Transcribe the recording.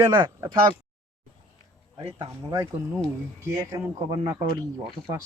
না, থাক। আরে তামলাই কোনো কে কেমন খবর না পাওয়ারি অত পাস।